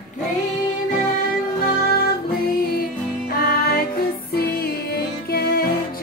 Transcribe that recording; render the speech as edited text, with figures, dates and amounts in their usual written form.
Plain and lovely, I could see it get.